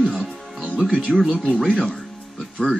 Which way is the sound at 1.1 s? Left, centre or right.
Centre.